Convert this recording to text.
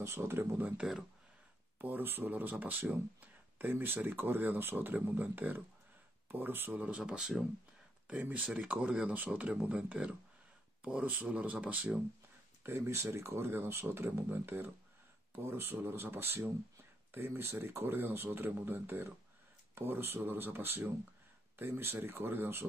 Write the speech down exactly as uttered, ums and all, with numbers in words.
Nosotros y el mundo entero. Por su dolorosa pasión, ten misericordia de nosotros y el mundo entero. Por su dolorosa pasión, ten misericordia de nosotros y el mundo entero. Por su dolorosa pasión, ten misericordia de nosotros y el mundo entero. Por su dolorosa pasión, ten misericordia de nosotros y el mundo entero. Por su dolorosa pasión, ten misericordia de nosotros.